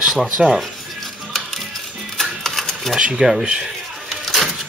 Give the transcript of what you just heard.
Slots out. There she goes.